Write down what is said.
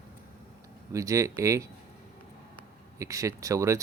Vijay A 144.